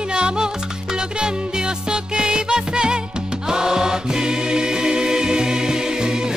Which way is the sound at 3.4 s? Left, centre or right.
Centre.